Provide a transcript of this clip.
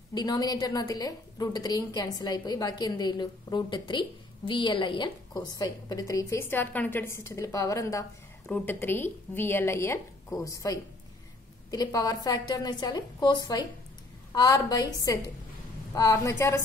ഡിനോമിനേറ്ററിനകത്തിലെ root ത്രീയും cancel ആയി പോയി. ബാക്കി എന്തേ ഉള്ളൂ? √3 VLIL cos phi. അപ്പൊ ഒരു three phase star connected സിസ്റ്റത്തിൽ പവർ എന്താ? √3 VLIL cos phi. ഇതിൽ പവർ ഫാക്ടർ എന്ന് വെച്ചാൽ cos phi R by Z. R എന്ന് വെച്ചാൽ.